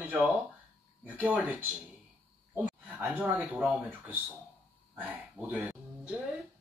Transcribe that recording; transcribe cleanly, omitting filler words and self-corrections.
이죠. 6개월 됐지. 안전하게 돌아오면 좋겠어. 네, 모두의 언제?